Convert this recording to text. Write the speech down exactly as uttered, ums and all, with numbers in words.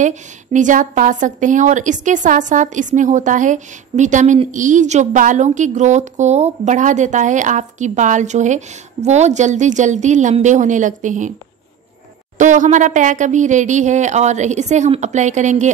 निजात पा सकते हैं। और इसके साथ साथ इसमें होता है विटामिन ई, जो बालों की ग्रोथ को बढ़ा देता है। आपकी बाल जो है वो जल्दी जल्दी लंबे होने लगते हैं। तो हमारा पैक अभी रेडी है और इसे हम अप्लाई करेंगे।